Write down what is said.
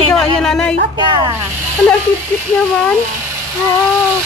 Gawa niya, nanay. Yeah. Ala, cute-cute naman. Wow.